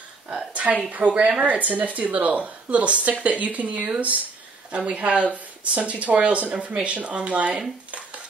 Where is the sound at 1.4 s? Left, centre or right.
Right.